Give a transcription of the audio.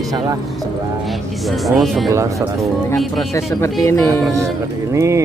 Salah 11. Oh, 11 satu. Dengan proses seperti ini. Proses seperti ini.